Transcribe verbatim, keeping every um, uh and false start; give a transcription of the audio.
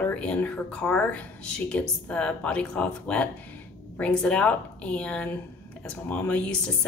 In her car, she gets the body cloth wet, brings it out, and as my mama used to say,